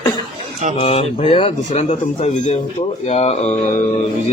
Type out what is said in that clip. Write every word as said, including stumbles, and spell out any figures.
अ, भैया, दुसऱ्यांदा तुमचा विजय होतो. या अ, विजय.